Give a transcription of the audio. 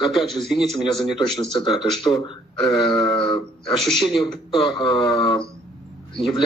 Опять же, извините меня за неточность цитаты, что ощущение Бога является